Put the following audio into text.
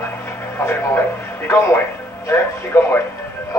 Así mismo es. ¿Y cómo es? ¿Eh? ¿Y cómo es?